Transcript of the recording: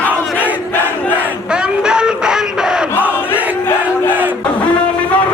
Ban, ban, ban, ban.